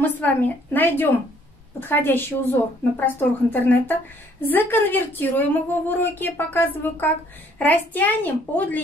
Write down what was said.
Мы с вами найдем подходящий узор на просторах интернета, законвертируем его в уроке, я показываю как, растянем по длине.